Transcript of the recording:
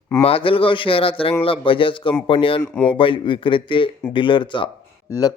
माजलगाव शहरात रंगला बजाज कंपनी आणि मोबाईल विक्रेते डीलरचा.